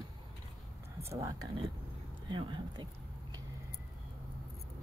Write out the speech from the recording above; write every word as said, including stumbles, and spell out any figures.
Has a lock on it. I don't have the